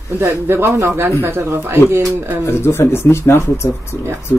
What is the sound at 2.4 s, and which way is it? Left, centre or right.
Speech, left.